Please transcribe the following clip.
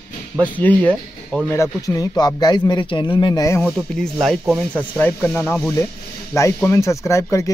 बस यही है और मेरा कुछ नहीं। तो आप गाइज़ मेरे चैनल में नए हो तो please like comment subscribe करना ना भूलें। Like comment subscribe करके।